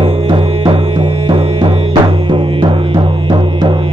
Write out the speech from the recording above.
(no speech)